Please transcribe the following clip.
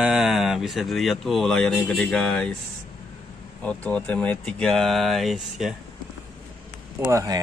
Nah, bisa dilihat tuh layarnya gede guys. Auto otomatis guys ya. Wah,